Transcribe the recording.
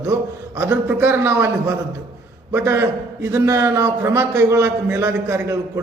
ಅದ್ರ ಪ್ರಕಾರ ನಾವು ಅಲ್ಲಿ ಹೋದದ್ದು. ಬಟ್ ಇದನ್ನು ನಾವು ಕ್ರಮ ಕೈಗೊಳ್ಳಕ್ಕೆ ಮೇಲಾಧಿಕಾರಿಗಳು ಕೂಡ.